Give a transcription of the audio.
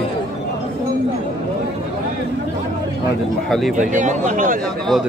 هذه المحاليب يا جماعة. وهذا.